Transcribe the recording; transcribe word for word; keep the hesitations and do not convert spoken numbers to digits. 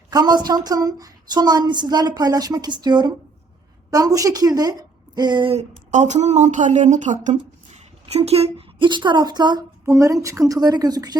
Kanvas çantanın son halini sizlerle paylaşmak istiyorum. Ben bu şekilde e, altının mantarlarını taktım. Çünkü iç tarafta bunların çıkıntıları gözükecek.